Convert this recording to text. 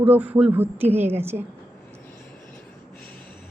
পুরো ফুল ভর্তি হয়ে গেছে।